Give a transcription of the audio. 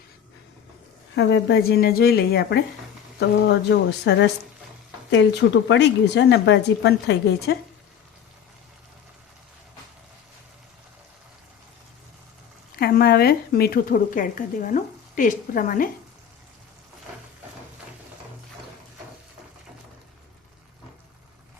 હવે ભાજીને જોઈ લઈએ આપણે. તો જુઓ, સરસ તેલ છૂટું પડી ગયું છે અને ભાજી પણ થઈ ગઈ છે. આમાં હવે મીઠું થોડુંક એડ કરી દેવાનું ટેસ્ટ પ્રમાણે.